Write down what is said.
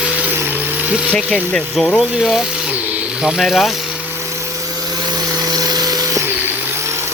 Ki tek elle zor oluyor. Kamera.